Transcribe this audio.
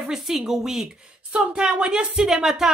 Every single week. Sometimes when yuh see dem a talk